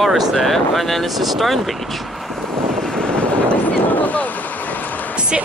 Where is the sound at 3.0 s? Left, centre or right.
Left.